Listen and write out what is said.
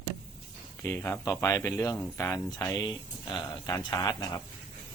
โอเคครับ ต่อไปเป็นเรื่องการใช้ การชาร์จนะครับ